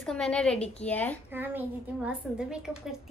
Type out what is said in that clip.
इसको मैंने रेडी किया है। हाँ, मेरी दीदी बहुत सुंदर मेकअप करती।